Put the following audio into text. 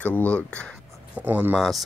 A look on my